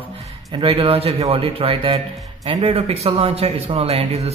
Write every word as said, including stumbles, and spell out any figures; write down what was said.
Android launcher, we have already tried that. Android or Pixel launcher is gonna land you the